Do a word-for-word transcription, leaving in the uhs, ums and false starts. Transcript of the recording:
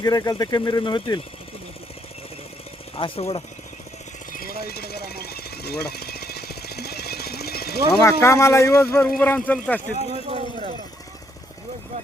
गिरायकाला तर कमी रमी होतील. असं वडा वडा मामा, कामाला दिवसभर उभं राहून चालत असतील.